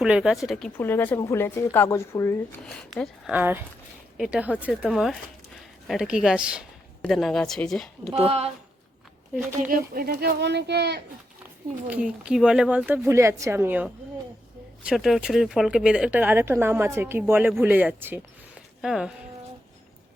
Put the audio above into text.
ফুলের গাছ, এটা কি ফুলের গাছ আমি ভুলে যাচ্ছি, কাগজ ফুলের। আর এটা হচ্ছে তোমার এটা কি গাছ, বেদানা গাছ। এই যে দুটো। এটাকে অনেকে কি কি বলে বলতো, ভুলে যাচ্ছি আমিও। ছোট ছোট ফলকে একটা আরেকটা নাম আছে, কি বলে ভুলে যাচ্ছি। হ্যাঁ।